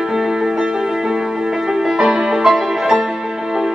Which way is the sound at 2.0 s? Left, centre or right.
Centre.